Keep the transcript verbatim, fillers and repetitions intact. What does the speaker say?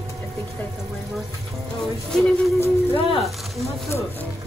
やっていきたいと思います。あ、美味しそう。うわー、うまそう。